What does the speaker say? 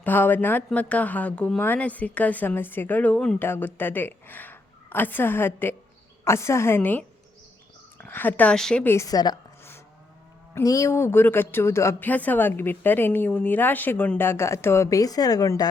ಭಾವನಾತ್ಮಕ ಹಾಗೂ ಮಾನಸಿಕ ಸಮಸ್ಯೆಗಳು ಉಂಟಾಗುತ್ತದೆ. ಅಸಹನೆ, ಹತಾಶೆ, ಬೇಸರ. ನೀವು ಉಗುರು ಕಚ್ಚುವುದು ಅಭ್ಯಾಸವಾಗಿ ಬಿಟ್ಟರೆ ನೀವು ನಿರಾಶೆಗೊಂಡಾಗ ಅಥವಾ ಬೇಸರಗೊಂಡಾಗ.